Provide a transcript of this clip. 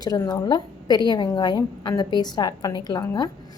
வச்சுருந்தோம்ல பெரிய வெங்காயம், அந்த பேஸ்ட்டை ஆட் பண்ணிக்கலாங்க.